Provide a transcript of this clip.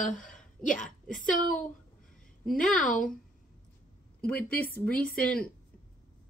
Yeah, so now with this recent